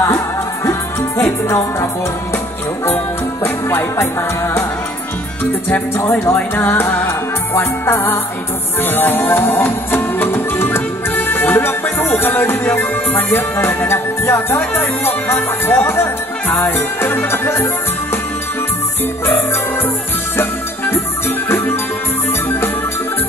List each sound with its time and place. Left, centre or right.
0.7 s music: left
3.4 s music: left
6.2 s music: left
20.3 s music: left